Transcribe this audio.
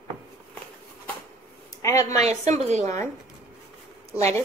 I have my assembly line, lettuce.